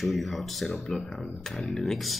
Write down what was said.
Show you how to set up Bloodhound in Kali Linux.